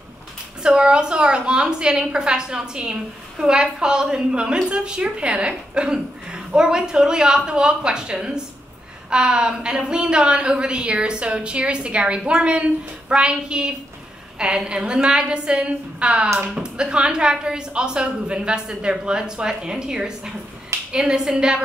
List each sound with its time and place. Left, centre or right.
0.6 s a woman's voice: centre